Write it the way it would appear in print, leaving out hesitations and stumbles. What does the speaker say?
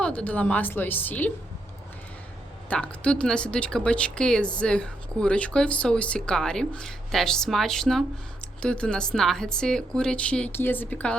Додала масло і сіль. Так, тут у нас ідуть кабачки з курочкою в соусі карі, теж смачно. Тут у нас нагетси курячі, які я запікала.